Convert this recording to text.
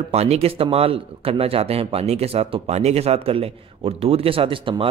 पानी के इस्तेमाल करना चाहते हैं पानी के साथ तो पानी के साथ कर लें, और दूध के साथ इस्तेमाल।